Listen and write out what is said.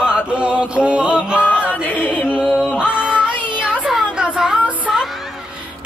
どこまでも。あいやさかささ。